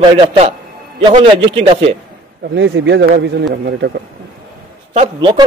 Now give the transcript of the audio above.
বাড়ির রাস্তা এখন এক্সিস্টিং আছে। আপনি সিবিআই যাওয়ার পিছনে আপনার এটা তার ব্লক।